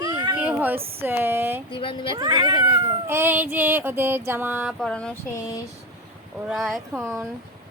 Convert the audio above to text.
কি হচ্ছে? এই যে ওদের জামা পরানো শেষ, ওরা এখন।